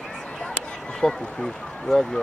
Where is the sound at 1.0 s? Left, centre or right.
Centre.